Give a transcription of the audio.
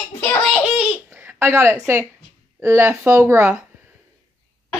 I got it. Say le foie gras.